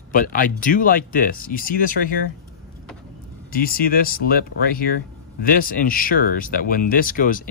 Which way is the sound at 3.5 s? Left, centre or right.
Left.